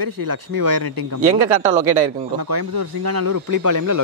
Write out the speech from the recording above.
Sri Lakshmi wire knitting company. எங்க கரெக்டா locate ஆயிருக்குங்க bro? நம்ம கோயம்புத்தூர் சிங்காநல்லூர் உப்பிலிப்பாளையம்ல.